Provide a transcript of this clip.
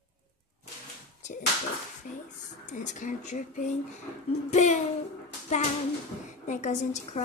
To the big face. And it's kind of dripping. Boom! Bam! Then it goes into.